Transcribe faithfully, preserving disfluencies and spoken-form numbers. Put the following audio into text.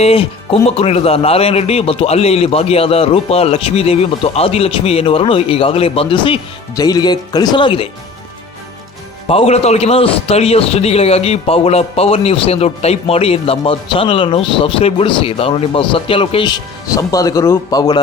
ಕುಮ್ಮಕ್ಕು ನೀಡಿದ ನಾರಾಯಣ ರೆಡ್ಡಿ ಮತ್ತು ಅಲ್ಲೇ ಇಲ್ಲಿ ಭಾಗಿಯಾದ ರೂಪಾ ಲಕ್ಷ್ಮೀದೇವಿ ಮತ್ತು ಆದಿಲಕ್ಷ್ಮಿ ಎನ್ನುವರನ್ನು ಈಗಾಗಲೇ ಬಂಧಿಸಿ ಜೈಲಿಗೆ ಕಳಿಸಲಾಗಿದೆ. ಪಾವಗಡ ತಾಲೂಕಿನ ಸ್ಥಳೀಯ ಸುದ್ದಿಗಳಿಗಾಗಿ ಪಾವಗಡ ಪವರ್ ನ್ಯೂಸ್ ಎಂದು ಟೈಪ್ ಮಾಡಿ ನಮ್ಮ ಚಾನಲನ್ನು ಸಬ್ಸ್ಕ್ರೈಬ್ಗೊಳಿಸಿ. ನಾನು ನಿಮ್ಮ ಸತ್ಯ ಲೋಕೇಶ್, ಸಂಪಾದಕರು, ಪಾವಗಡ.